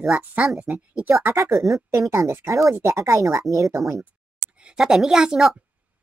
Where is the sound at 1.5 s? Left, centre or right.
Right.